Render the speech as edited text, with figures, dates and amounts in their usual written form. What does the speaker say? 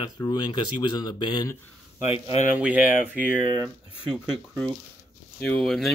Threw in because he was in the bin. Like, and then we have here Fukuku, and then